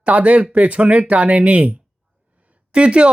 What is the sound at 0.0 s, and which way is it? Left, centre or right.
Speech, right.